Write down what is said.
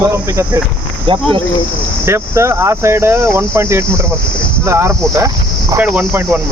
Olympic ಅಂತ ಹೇಳಿ. Depth ಆ ಸೈಡ್ 1.8 ಮೀಟರ್ ಬರ್ತೈತೆ ರೀ, ಅಂದ್ರೆ 6 ಫೂಟ. ಈ ಕಡೆ 1.1.